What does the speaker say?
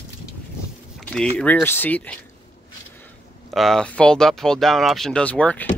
The rear seat fold up, fold down option does work.